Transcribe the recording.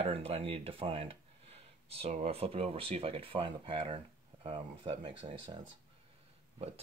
Pattern that I needed to find. So I flipped it over to see if I could find the pattern, if that makes any sense. But